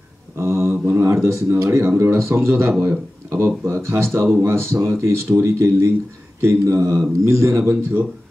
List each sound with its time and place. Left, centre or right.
0.4 s mantra: right
0.8 s speech: right